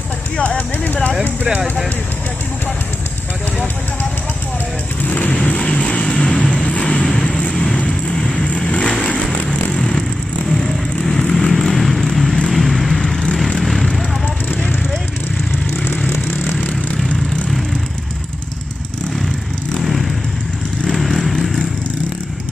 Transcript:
Aqui, ó, é a mesma embreagem. Mesma embreagem, né? Porque aqui não patina. Eu gosto de agarrada pra fora, né? Mano, a moto não tem freio, bicho.